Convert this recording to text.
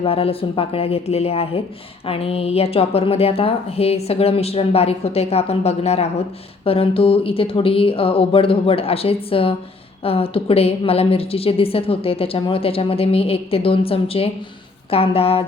12 लसूण पाकळ्या घेतलेल्या आहेत आणि या चॉपरमध्ये आता हे सगळं मिश्रण बारीक होतं आहे का आपण बघणार आहोत. परंतु इथे थोडी ओबडधोबड असेच तुकडे मला मिरचीचे दिसत होते, त्याच्यामुळे त्याच्यामध्ये मी 1 ते 2 चमचे कांदा.